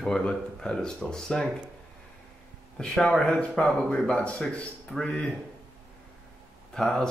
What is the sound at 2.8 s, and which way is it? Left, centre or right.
Speech, centre.